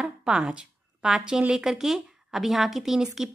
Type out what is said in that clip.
5, 5 chain लेकर के अब यहाँ की 3 स्किप।